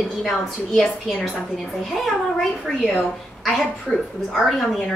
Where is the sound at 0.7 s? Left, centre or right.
Centre.